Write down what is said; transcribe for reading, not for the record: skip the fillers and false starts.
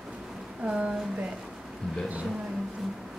Bad. Bad. Sure.